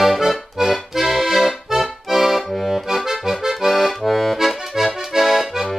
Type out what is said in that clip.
(no speech)